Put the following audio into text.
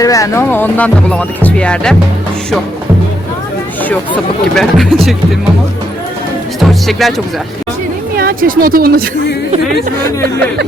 Beğendim ama ondan da bulamadık hiçbir yerde. Şu. Şu sapık gibi çektim ama. İşte o çiçekler çok güzel. Şey değil mi ya? Çeşme otobanı.